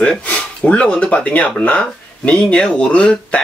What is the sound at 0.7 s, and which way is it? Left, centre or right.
Speech, left.